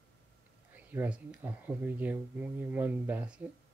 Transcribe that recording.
I keep pressing. I'll hopefully get one basket.